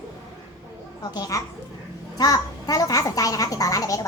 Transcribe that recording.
โอเคครับ ชอบถ้าลูกค้าสนใจนะครับ ติดต่อร้าน The Best.